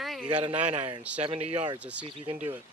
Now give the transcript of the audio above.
You got a 9-iron, 70 yards. Let's see if you can do it.